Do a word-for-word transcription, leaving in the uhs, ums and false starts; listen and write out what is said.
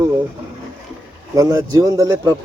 ನನ್ನ ಜೀವನದಲ್ಲೇ ಪ್ರ.